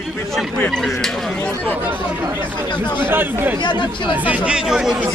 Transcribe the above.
Зійдіть, говорю.